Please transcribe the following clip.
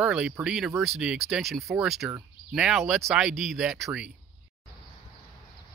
Charlie, Purdue University Extension Forester. Now let's ID that tree.